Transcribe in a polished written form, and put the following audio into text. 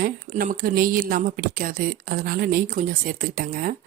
நமக்கு நெய் இல்லாமல் பிடிக்காது, அதனால் நெய் கொஞ்சம் சேர்த்துக்கிட்டேங்க.